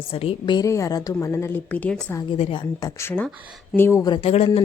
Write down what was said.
ಸರಿ, ಬೇರೆ ಯಾರಾದರೂ ಮನೆಯಲ್ಲಿ ಪೀರಿಯಡ್ಸ್ ಆಗಿದ್ದಾರೆ ಅಂದ ತಕ್ಷಣ ನೀವು ವ್ರತಗಳನ್ನು.